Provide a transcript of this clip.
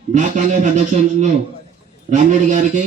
Black Congress అధ్యక్షులు రామిరెడ్డి గారికి.